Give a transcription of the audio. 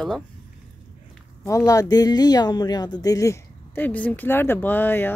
Vallahi deli yağmur yağdı, deli. De bizimkiler de bayağı.